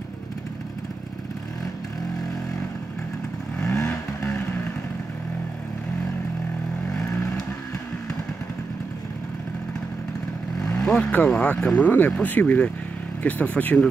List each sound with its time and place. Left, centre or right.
3.5 s vehicle: centre
10.7 s speech: centre
11.7 s speech: left